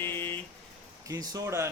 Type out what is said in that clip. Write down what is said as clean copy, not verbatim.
ઘીસોડા.